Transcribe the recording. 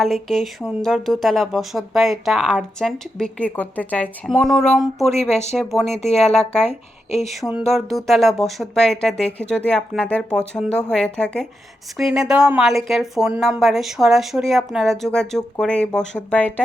মালিক এই সুন্দর দোতলা বসত বাড়িটা আর্জেন্ট বিক্রি করতে চাইছেন। মনোরম পরিবেশে বনেদি এলাকায় এই সুন্দর দোতলা বসত বাড়িটা দেখে যদি আপনাদের পছন্দ হয়ে থাকে, স্ক্রিনে দেওয়া মালিকের ফোন নাম্বারে সরাসরি আপনারা যোগাযোগ করে এই বসত বাড়িটা।